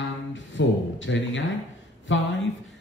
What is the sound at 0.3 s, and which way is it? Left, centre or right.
Speech, left.